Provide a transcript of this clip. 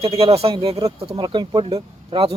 तिथे गेल्यावर सांगितलं की रक्त तुम्हाला कमी पडलं तर अजून.